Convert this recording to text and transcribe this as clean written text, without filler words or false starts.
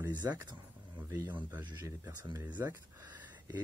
Les actes, en veillant à ne pas juger les personnes mais les actes. Et